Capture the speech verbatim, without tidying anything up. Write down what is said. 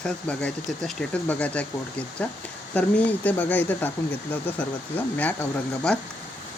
बघायचं, त्याचा स्टेटस बघायचा आहे कोर्ट केसचा. तर मी इथे बघा, इथे टाकून घेतलं होतं सर्वात मॅट औरंगाबाद.